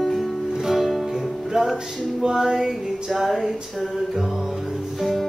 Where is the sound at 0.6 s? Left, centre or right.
Centre.